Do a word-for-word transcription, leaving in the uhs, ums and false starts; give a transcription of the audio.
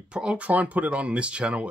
I'll try and put it on this channel.